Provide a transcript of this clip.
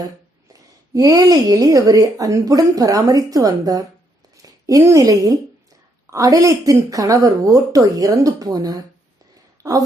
ஏழை எளியவரை அன்புடன் பராமரித்து வந்தார். இந்நிலையில் அடலேத்தின் கணவர் ஓட்டோ இறந்து போனார்.